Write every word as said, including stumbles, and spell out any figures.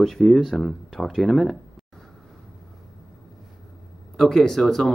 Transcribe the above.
Switch views and talk to you in a minute. Okay, so it's almost